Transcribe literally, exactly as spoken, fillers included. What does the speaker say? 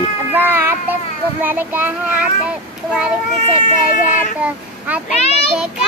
अब आतिफ को मैंने कहा है आतिफ तुम्हारे पीछे कोई है, तो आतिफ ने देखा।